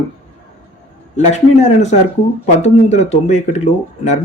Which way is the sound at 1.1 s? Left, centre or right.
Left.